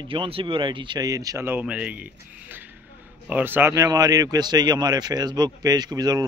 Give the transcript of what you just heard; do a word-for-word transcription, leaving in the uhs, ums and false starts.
जौन सी भी वैरायटी चाहिए इंशाल्लाह वो मिलेगी। और साथ में हमारी रिक्वेस्ट है कि हमारे फेसबुक पेज को भी ज़रूर।